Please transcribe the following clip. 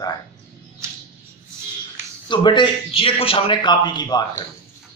है। तो बेटे ये कुछ हमने कॉपी की बात कर ली।